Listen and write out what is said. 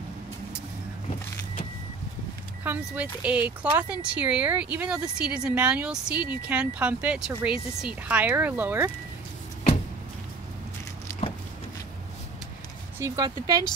Comes with a cloth interior. Even though the seat is a manual seat, you can pump it to raise the seat higher or lower. So you've got the bench